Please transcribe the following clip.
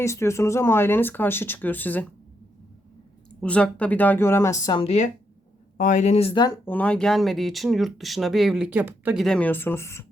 İstiyorsunuz ama aileniz karşı çıkıyor sizin. Uzakta bir daha göremezsem diye ailenizden onay gelmediği için yurt dışına bir evlilik yapıp da gidemiyorsunuz.